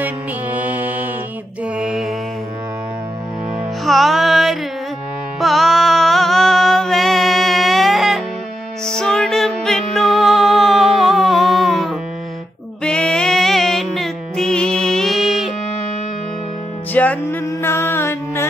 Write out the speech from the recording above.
नीधे। हार पावे सुन बिनो बेनती, जन नानक।